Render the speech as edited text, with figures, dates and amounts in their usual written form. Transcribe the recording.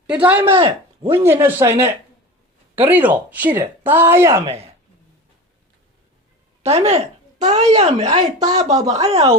ဒီတိုင်းပဲဝိညာဉ်နဲ့ဆိုင်တဲ့ဂတိတော်ရှိတယ်သားရမယ်ဒါပေမဲ့သားရမယ်အဲ့သားဘာဘာအဲ့ဒါ။